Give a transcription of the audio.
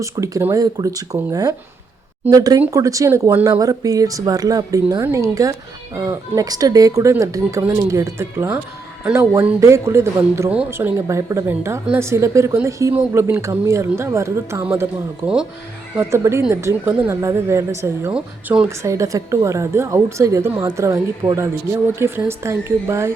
குடிக்கிற மாதிரி குடிச்சிக்கோங்க. இந்த ட்ரிங்க் குடித்து எனக்கு 1 ஹவர் பீரியட்ஸ் வரல அப்படின்னா நீங்கள் நெக்ஸ்ட்டு டே கூட இந்த ட்ரிங்க்கை வந்து நீங்கள் எடுத்துக்கலாம். ஆனால் 1 டேக்குள்ளே இது வந்துடும். ஸோ நீங்கள் பயப்பட வேண்டாம். ஆனால் சில பேருக்கு வந்து ஹீமோக்ளோபின் கம்மியாக இருந்தால் வர்றது தாமதமாகும். மற்றபடி இந்த ட்ரிங்க் வந்து நல்லாவே வேலை செய்யும். ஸோ உங்களுக்கு சைடு எஃபெக்ட்டும் வராது. அவுட் சைடு எதுவும் மாத்திரை வாங்கி போடாதீங்க. Okay friends, thank you, bye.